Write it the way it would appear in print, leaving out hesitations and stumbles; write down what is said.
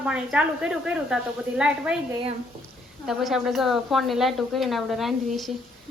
પાણી ચાલુ કર્યું કર્યું તા તો બધી લાઇટ વહી ગઈ એમ. તો પછી આપણે જો ફોનની લાઇટો કરીને આપણે રાંધવી છે.